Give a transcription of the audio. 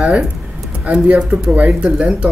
and we have to provide the length